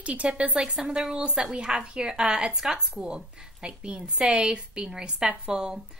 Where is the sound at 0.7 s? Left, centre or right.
Centre.